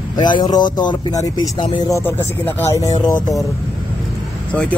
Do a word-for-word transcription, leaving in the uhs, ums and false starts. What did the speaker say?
Kaya yung rotor, pinareface namin yung rotor kasi kinakain na yung rotor. So ito.